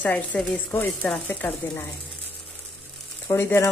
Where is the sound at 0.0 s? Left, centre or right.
Left.